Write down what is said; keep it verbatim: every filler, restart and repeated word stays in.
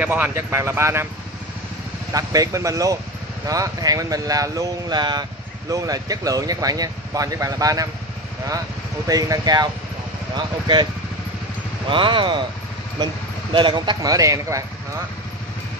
Bảo hành cho các bạn là ba năm, đặc biệt bên mình luôn. Đó, hàng bên mình là luôn là luôn là chất lượng nha các bạn nha. Bảo hành cho các bạn là ba năm. Đó, ưu tiên nâng cao. Đó, ok. Đó, mình đây là công tắc mở đèn nè các bạn. Đó.